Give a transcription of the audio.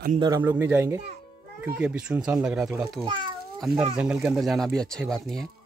अंदर हम लोग नहीं जाएंगे क्योंकि अभी सुनसान लग रहा है थोड़ा, तो अंदर जंगल के अंदर जाना भी अच्छी बात नहीं है।